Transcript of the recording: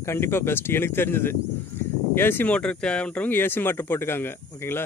கண்டிப்பாக பெஸ்ட் எனக்கு தெரிஞ்சது. ஏசி மோட்டர் தேவைன்றவங்க ஏசி மோட்டர் போட்டுக்காங்க, ஓகேங்களா.